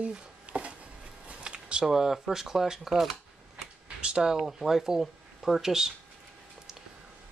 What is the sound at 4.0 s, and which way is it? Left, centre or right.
Speech, centre.